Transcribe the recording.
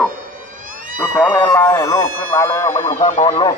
ลูกเสือเรียนอะไรลูกขึ้นมาเร็วมาอยู่ข้างบนลูก